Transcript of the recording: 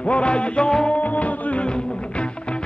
What are you gonna do?